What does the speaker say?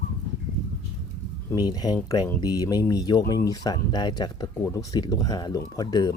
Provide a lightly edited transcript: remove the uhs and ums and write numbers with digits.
มีดแห้งแกร่งดีไม่มีโยกไม่มีสั่นได้จากตระกูลลูกศิษย์ลูกหาหลวงพ่อเดิม